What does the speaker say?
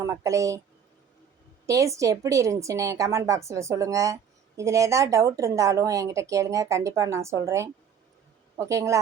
மக்களே, டேஸ்ட் எப்படி இருந்துச்சுன்னு கமெண்ட் பாக்ஸில் சொல்லுங்கள். இதில் ஏதாவது டவுட் இருந்தாலும் என்கிட்ட கேளுங்க, கண்டிப்பாக நான் சொல்கிறேன். ஓகேங்களா?